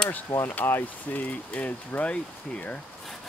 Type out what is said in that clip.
First one I see is right here.